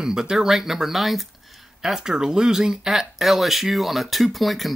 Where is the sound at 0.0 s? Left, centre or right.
Centre.